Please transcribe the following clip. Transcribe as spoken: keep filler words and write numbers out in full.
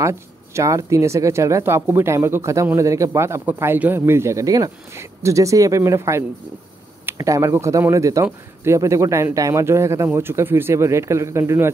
पाँच चार तीन ऐसे का चल रहा है। तो आपको भी टाइमर को खत्म होने देने के बाद आपको फाइल जो है मिल जाएगा, ठीक है ना। तो जैसे यहाँ पे मैंने फाइल टाइमर को खत्म होने देता हूँ तो यहाँ पे देखो टाइमर जो है खत्म हो चुका है। फिर से यहाँ पे रेड कलर का कंटिन्यू।